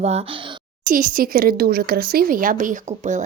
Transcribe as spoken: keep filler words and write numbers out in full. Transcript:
Ці стікери дуже красиві, я би їх купила.